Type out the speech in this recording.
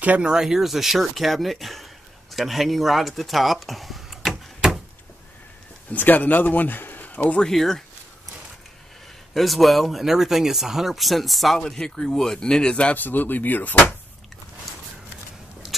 Cabinet right here is a shirt cabinet. It's got a hanging rod at the top. It's got another one over here as well, and everything is 100% solid hickory wood, and it is absolutely beautiful.